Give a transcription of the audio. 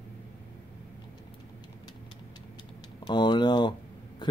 Oh no.